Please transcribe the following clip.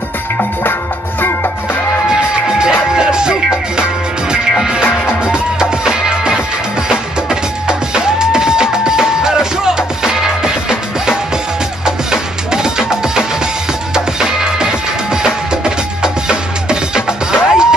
Жук! Это жук! Хорошо! Ай!